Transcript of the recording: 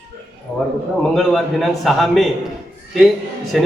वार कुठला? मंगळवार दिनांक 6 मे ते शनिवार.